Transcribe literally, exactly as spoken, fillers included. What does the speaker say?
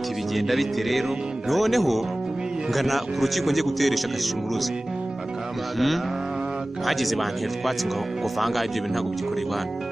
Bigenda bite rero? Noneho ngana ku rukiko njye guteresha kashe impuruza. Hageze bantera utwatsi ngo ngo vanga, ibyo bintu ntabwo bigikorerwa hano.